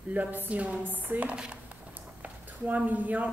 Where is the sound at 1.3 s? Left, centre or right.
Centre.